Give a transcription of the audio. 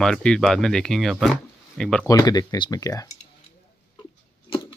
MRP बाद में देखेंगे अपन, एक बार खोल के देखते हैं इसमें क्या है।